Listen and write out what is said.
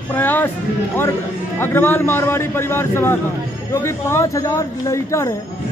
प्रयास और अग्रवाल मारवाड़ी परिवार सभा का, जो कि 5000 लीटर है।